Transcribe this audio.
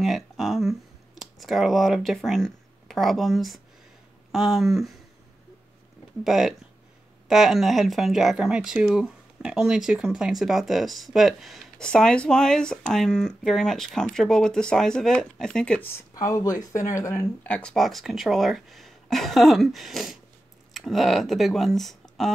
It. It's got a lot of different problems. But that and the headphone jack are my only two complaints about this. But size-wise, I'm very much comfortable with the size of it. I think it's probably thinner than an Xbox controller, the big ones.